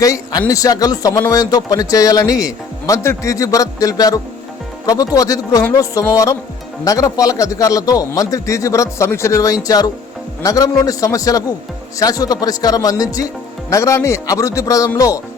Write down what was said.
అన్ని శాఖలు సమన్వయంతో పనిచేయాలని మంత్రి టీజీ భరత్ తెలిపారు. ప్రభుత్వ అతిథి గృహంలో సోమవారం నగరపాలక అధికారులతో మంత్రి టీజీ భరత్ సమీక్ష నిర్వహించారు. నగరంలోని సమస్యలకు శాశ్వత పరిష్కారం అందించి నగరాన్ని అభివృద్ధి పథంలో